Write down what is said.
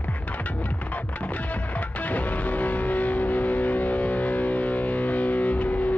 (no speech)